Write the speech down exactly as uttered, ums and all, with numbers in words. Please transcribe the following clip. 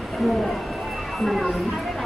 หก ศูนย์